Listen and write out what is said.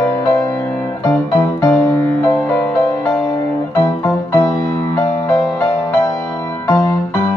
(no speech)